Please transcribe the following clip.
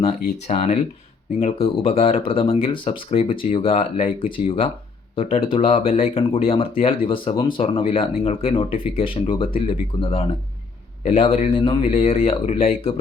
ഈ ചാനൽ നിങ്ങൾക്ക് ഉപകാരപ്രദമെങ്കിൽ സബ്സ്ക്രൈബ് ചെയ്യുക, ലൈക്ക് ചെയ്യുക. തൊട്ടടുത്തുള്ള ബെല്ലൈക്കൺ കൂടി അമർത്തിയാൽ ദിവസവും സ്വർണ്ണവില നിങ്ങൾക്ക് നോട്ടിഫിക്കേഷൻ രൂപത്തിൽ ലഭിക്കുന്നതാണ്. എല്ലാവരിൽ നിന്നും വിലയേറിയ ഒരു ലൈക്ക്.